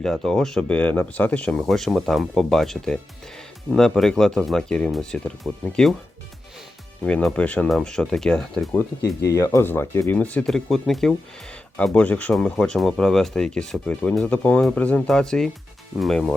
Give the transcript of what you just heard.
Для того, щоб написати, що ми хочемо там побачити. Наприклад, ознаки рівності трикутників. Він напише нам, що таке трикутники, дія ознаки рівності трикутників. Або ж якщо ми хочемо провести якесь опитування за допомогою презентації, ми можемо.